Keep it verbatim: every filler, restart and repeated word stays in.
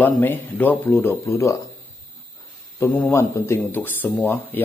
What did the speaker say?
Mei dua ribu dua puluh dua. Pengumuman penting untuk semua yang